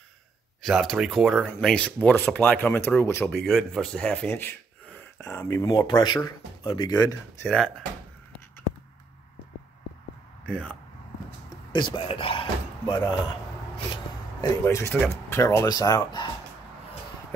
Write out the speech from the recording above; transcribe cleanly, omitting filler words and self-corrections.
So I have 3/4 main water supply coming through, which will be good versus half inch. Even more pressure, it'll be good. See that? Yeah, it's bad. But anyways, we still got to clear all this out.